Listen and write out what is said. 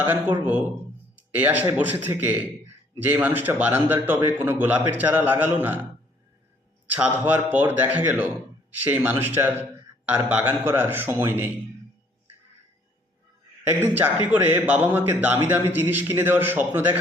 বাগান করব এই আশায় বসে থেকে যে মানুষটা বারান্দার টবে কোনো গোলাপের চারা লাগালো না, ছাদ হওয়ার পর দেখা গেল সেই মানুষটার আর বাগান করার সময় নেই। একদিন চাকরি করে বাবা মাকে দামি দামি জিনিস কিনে দেওয়ার স্বপ্ন দেখা।